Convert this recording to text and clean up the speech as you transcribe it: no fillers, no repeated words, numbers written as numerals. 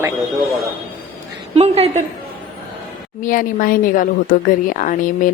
मग काय तर. मी आणि माही निघालो होतो घरी आणि मेन.